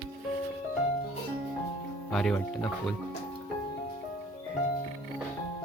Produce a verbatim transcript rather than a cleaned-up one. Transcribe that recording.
भारी वाटतं ना फुल.